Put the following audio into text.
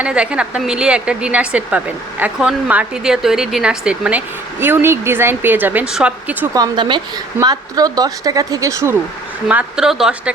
এখানে দেখেন আপনার মিলিয়ে একটা ডিনার সেট পাবেন। এখন মাটি দিয়ে তৈরি ডিনার সেট, মানে ইউনিক ডিজাইন পেয়ে যাবেন, সব কিছু কম দামে, মাত্র 10 টাকা থেকে শুরু, মাত্র 10 টাকা।